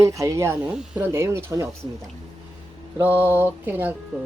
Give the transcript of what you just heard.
관리하는 그런 내용이 전혀 없습니다. 그렇게 그냥.